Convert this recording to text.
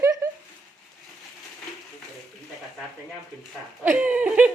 กูก็ได้เป็นแต่กษัตริย์แต่ย่ามขึ้นศาล